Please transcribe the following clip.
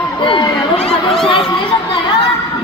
네, 여러분 다들 잘 지내셨나요?